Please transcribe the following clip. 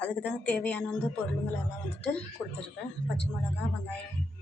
அதுக்கு தான் தேவையான வந்து பொருளுங்களெல்லாம் வந்துட்டு கொடுத்துருக்கேன். பச்சை மிளகா, வெங்காயம்.